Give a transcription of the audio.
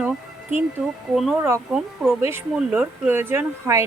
কিন্তু কোনো রকম প্রবেশ মূল্যর প্রয়োজন হয়।